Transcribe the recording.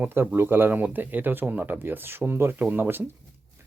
চমৎকার ব্লু কালারের মধ্যে। এটা হচ্ছে ওন্নাটা ভিউয়ার্স, সুন্দর একটা ওন্না পাচ্ছেন।